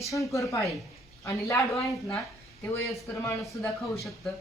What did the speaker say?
शंकरपाळी आणि लाडू आहेत ना, ते वयस्कर माणूस सुद्धा खाऊ शकतं.